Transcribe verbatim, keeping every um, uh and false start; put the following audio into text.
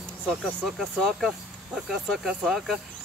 Soca, soca, soca, soca, soca, soca.